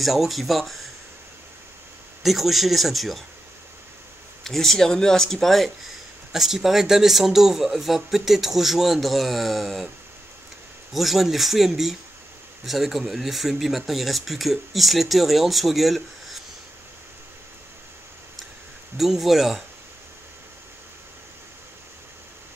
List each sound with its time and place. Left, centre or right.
0.0 s speech: centre
2.2 s speech: centre
4.5 s speech: centre
10.9 s speech: centre
18.9 s speech: centre